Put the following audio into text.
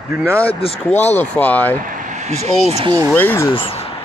Do not disqualify these old school razors.